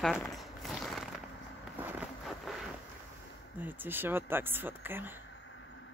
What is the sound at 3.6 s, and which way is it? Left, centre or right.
Speech, centre.